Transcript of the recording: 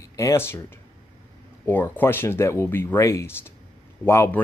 answered or questions that will be raised while